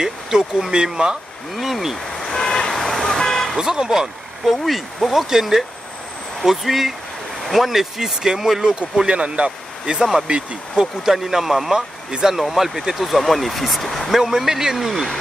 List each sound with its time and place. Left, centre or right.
0.0 s speech: centre
1.5 s speech: centre
2.1 s vehicle: centre
3.5 s speech: right
4.5 s speech: centre
5.1 s speech: centre
8.0 s speech: centre
9.0 s speech: right
9.9 s speech: centre
12.1 s speech: right
12.4 s speech: centre
14.1 s speech: centre